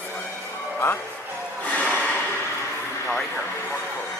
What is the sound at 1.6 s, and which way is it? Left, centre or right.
Music, centre.